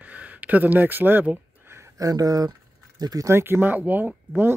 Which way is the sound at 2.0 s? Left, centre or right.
Right.